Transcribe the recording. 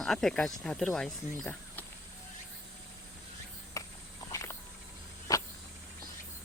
앞에까지 다 들어와 있습니다.